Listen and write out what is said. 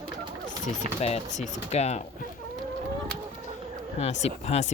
48 49 50 50.